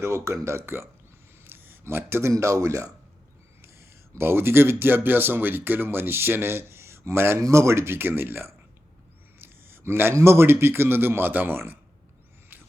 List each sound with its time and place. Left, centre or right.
0.0 s speech: right
1.5 s a sound: right
2.3 s speech: right
3.6 s speech: right
9.4 s a sound: right
10.2 s speech: right